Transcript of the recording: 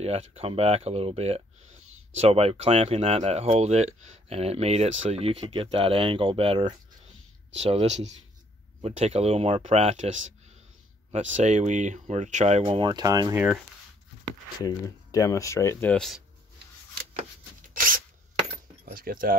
You have to come back a little bit. So by clamping that, that hold it, and it made it so you could get that angle better. So this would take a little more practice. Let's say we were to try one more time here to demonstrate this. Let's get that.